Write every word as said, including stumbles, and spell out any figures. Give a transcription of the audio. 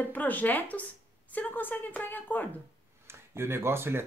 Projetos se não consegue entrar em acordo. E o negócio ele é